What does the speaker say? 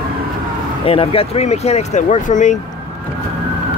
And I've got three mechanics that work for me.